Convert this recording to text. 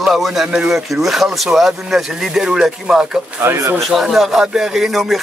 الله ونعم الوكيل، ويخلصوا هذو الناس اللي داروا له كيما هكا. أنا باغينهم.